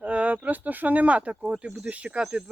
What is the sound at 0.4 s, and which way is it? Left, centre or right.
Speech, right.